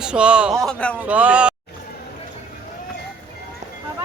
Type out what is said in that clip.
সব সব।